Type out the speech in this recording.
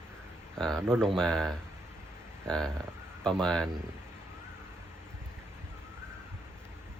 ลดลงมา ประมาณ